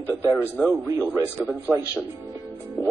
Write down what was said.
That there is no real risk of inflation.